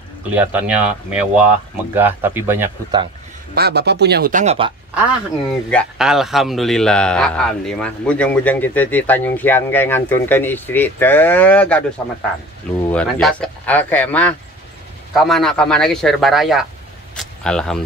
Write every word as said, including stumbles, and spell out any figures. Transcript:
Kelihatannya mewah, megah, tapi banyak hutang. Pak, Bapak punya hutang nggak, Pak? Ah, enggak. Alhamdulillah. Ah, abdi mah bujang-bujang kita di Tanjung Siang ge ngantunkeun istri teu gaduh sametan. Mantap Luar biasa. Oke mah kamana kamana ge seueur baraya. Alhamdulillah.